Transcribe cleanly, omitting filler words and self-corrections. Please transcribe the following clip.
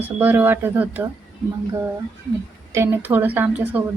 बरं वाटत होतं. मग त्याने थोडंसं आमच्यासोबत.